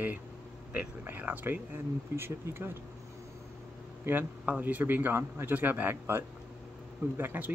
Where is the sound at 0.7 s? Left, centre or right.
Right.